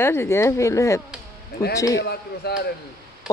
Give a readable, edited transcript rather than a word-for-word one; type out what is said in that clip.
Ver si tiene filo ese cuchillo. Va a cruzar el...